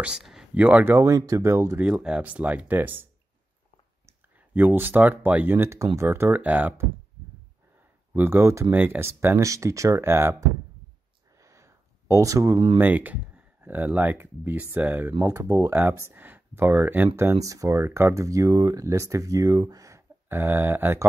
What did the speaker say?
You are going to build real apps like this. You will start by UnitConverter app. We'll go to make a Spanish teacher app. Also, we'll make like these multiple apps for intents, for card view, list view, a